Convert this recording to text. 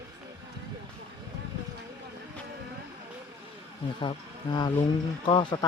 นี่ครับลุงก็สตา